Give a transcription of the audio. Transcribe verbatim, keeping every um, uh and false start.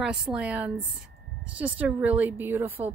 Grasslands. It's just a really beautiful